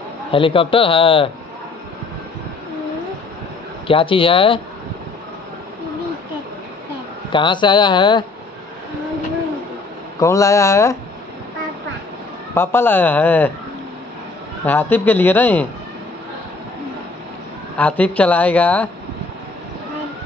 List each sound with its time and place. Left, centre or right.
0.3 s a man's voice: left
3.8 s a man's voice: left
7.3 s speech: centre
10.2 s speech: centre
12.5 s speech: centre
14.7 s speech: centre
17.7 s speech: centre